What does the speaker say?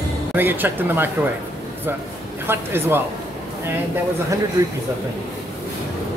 And they get chucked in the microwave. So hot as well. And that was 100 rupees, I think.